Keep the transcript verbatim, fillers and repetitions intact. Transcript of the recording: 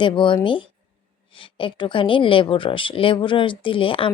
দেবো আমি একটুখানি লেবুর রস। লেবুর রস দিলে।